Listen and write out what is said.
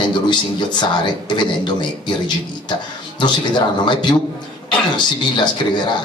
Vedendo lui singhiozzare e vedendo me irrigidita. Non si vedranno mai più. Sibilla scriverà.